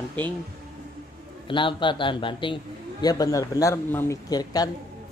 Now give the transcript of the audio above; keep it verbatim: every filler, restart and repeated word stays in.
Banting. Kenapa tahan banting? Dia benar-benar memikirkan.